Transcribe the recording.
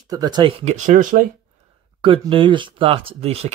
that they're taking it seriously. Good news that the